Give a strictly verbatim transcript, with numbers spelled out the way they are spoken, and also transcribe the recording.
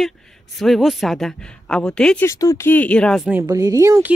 своего сада. А вот эти штуки и разные балеринки.